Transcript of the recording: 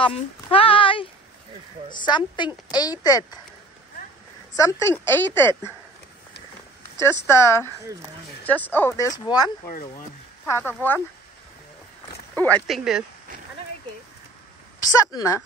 Hi. Something ate it. Something ate it. Just, oh, there's one. Part of one. Part of one. Oh, I think this. ផ្សិតណា។